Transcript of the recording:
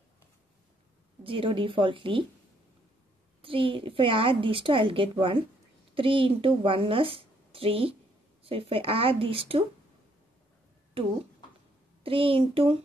0 defaultly. 3, if I add these two, I'll get 1. 3 into 1 is 3. So if I add these two, 2. 3 into